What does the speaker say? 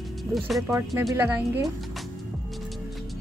दूसरे पॉट में भी लगाएंगे।